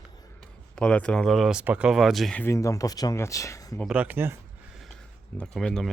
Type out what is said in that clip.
Paletę na dole rozpakować i windą powciągać, bo braknie. Taką jedną.